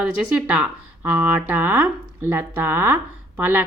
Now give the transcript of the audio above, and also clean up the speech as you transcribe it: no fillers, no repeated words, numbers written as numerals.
వచ్చేసి టా. ఆట, లత, పలక.